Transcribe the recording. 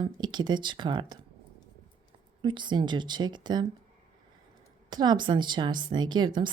2 de çıkardım. 3 zincir çektim. Trabzan içerisine girdim.